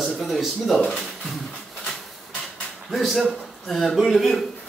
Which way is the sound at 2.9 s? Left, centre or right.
Centre.